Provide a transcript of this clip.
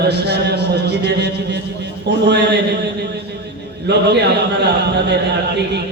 মাদ্রাসা এবং মসজিদের উন্নয়নের লক্ষ্যে আপনারা আপনাদের আর্থিক।